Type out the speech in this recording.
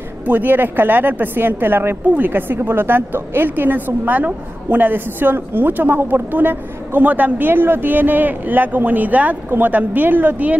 Pudiera escalar al presidente de la República, así que por lo tanto él tiene en sus manos una decisión mucho más oportuna, como también lo tiene la comunidad, como también lo tiene.